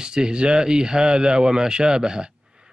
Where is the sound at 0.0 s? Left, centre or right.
Right.